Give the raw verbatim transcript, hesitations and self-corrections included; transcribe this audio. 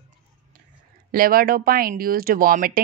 Levodopa induced vomiting.